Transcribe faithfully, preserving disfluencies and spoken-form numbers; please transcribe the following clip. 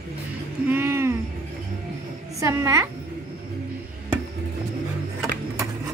ம், செம்ம.